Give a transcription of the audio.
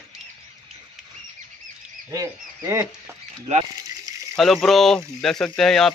Hello bro, देख सकते हैं यहाँ।